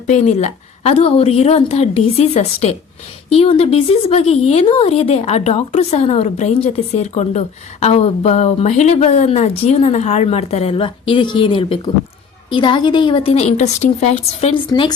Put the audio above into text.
ತಪ್ಪೇನಿಲ್ಲ, ಅದು ಅವ್ರಿಗಿರೋಂತಹ ಡಿಸೀಸ್ ಅಷ್ಟೇ. ಈ ಒಂದು ಡಿಸೀಸ್ ಬಗ್ಗೆ ಏನೂ ಅರಿಯದೆ ಆ ಡಾಕ್ಟ್ರು ಸಹ ಅವ್ರ ಬ್ರೈನ್ ಜೊತೆ ಸೇರಿಕೊಂಡು ಆ ಒಬ್ಬ ಮಹಿಳೆ ಜೀವನನ ಹಾಳು ಮಾಡ್ತಾರೆ ಅಲ್ವಾ? ಇದಕ್ಕೆ ಏನು ಹೇಳಬೇಕು? ಇದಾಗಿದೆ ಇವತ್ತಿನ interesting facts friends. Next.